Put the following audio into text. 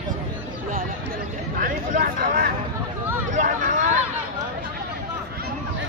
كل واحد مع واحد، كل واحد مع واحد.